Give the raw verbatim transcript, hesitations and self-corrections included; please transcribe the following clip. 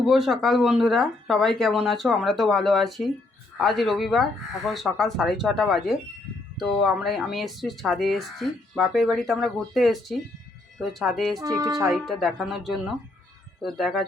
শুভ সকাল বন্ধুরা, সবাই কেমন আছো? আমরা তো ভালো আছি। আজ রবিবার, এখন সকাল সাড়ে ছটা বাজে। তো আমরা আমি এসেছি ছাদে এসেছি, বাপের বাড়িতে আমরা ঘুরতে এসেছি। তো ছাদে এসেছি একটু ছাদটা দেখানোর জন্য। তো দেখা।